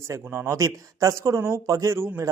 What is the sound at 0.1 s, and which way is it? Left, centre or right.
A man's voice, right.